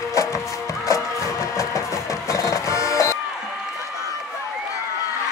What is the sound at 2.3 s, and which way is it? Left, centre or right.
Music, left.